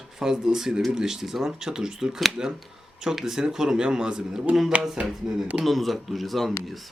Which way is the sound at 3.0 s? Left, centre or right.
Centre.